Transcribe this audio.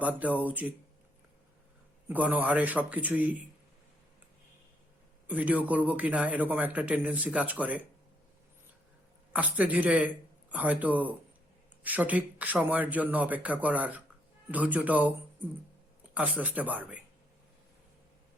বাদ দেওয়া উচিত, গণহারে সব কিছুই ভিডিও করব কিনা, এরকম একটা টেন্ডেন্সি কাজ করে। আস্তে ধীরে হয়তো সঠিক সময়ের জন্য অপেক্ষা করার ধৈর্যটাও আস্তে আস্তে বাড়বে।